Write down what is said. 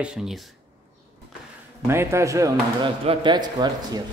Вниз. На этаже у нас раз, два, пять квартир.